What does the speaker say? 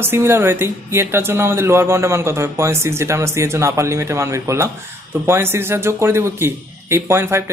Similar ওয়েতেই ই এরটার জন্য আমাদের lower বাউন্ডের মান কত হবে? 0.6, যেটা আমরা সি এর জন্য আপার লিমিটের মান বের করলাম। তো 0.6 যোগ করে দিব কি এই 0.5টা।